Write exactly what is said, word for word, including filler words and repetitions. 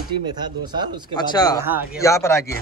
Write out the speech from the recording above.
में था दो साल, उसके बाद अच्छा, यहाँ आ गया। यहाँ पर आ गए।